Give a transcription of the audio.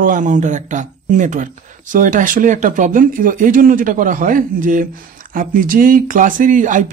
অ্যামাউন্টের একটা network. So এটা আসলে একটা প্রবলেম। এই জন্য যেটা করা হয় যে আপনি যেই ক্লাসেরই আইপি